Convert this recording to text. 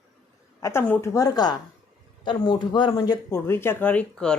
आता मुठभर का? तर मुठभर म्हणजे पूर्वीच्या काळी.